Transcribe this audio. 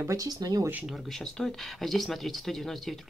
Батист, но не очень дорого сейчас стоит. А здесь, смотрите, 199 рублей.